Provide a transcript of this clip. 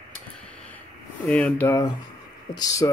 And let's